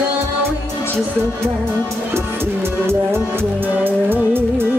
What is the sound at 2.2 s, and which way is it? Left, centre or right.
Music, right.